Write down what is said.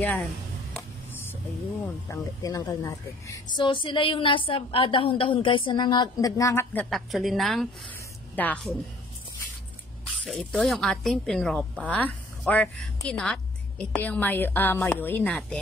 Yan. So, ayun. Tinanggal natin. So, sila yung nasa dahon-dahon guys na nagngangat-ngat actually ng dahon. So, ito yung ating pinropa or kinat. Ito yung mayoy natin.